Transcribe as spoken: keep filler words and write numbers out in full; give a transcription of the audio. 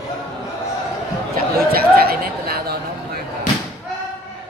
ចាក់លុយចាក់ចាក់អីនេះទៅដើរដល់នោះមក។